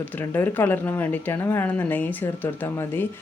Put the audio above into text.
കൊടുത്തിട്ടുണ്ട്. ഒരു കളറിന് വേണ്ടിയിട്ടാണ്, വേണമെന്നുണ്ടെങ്കിൽ ചേർത്ത് കൊടുത്താൽ മതി.